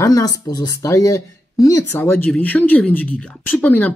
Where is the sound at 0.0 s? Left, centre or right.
Left.